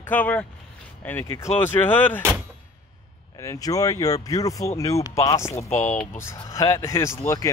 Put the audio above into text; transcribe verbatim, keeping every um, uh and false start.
Cover, and you can close your hood and enjoy your beautiful new Boslla bulbs. That is looking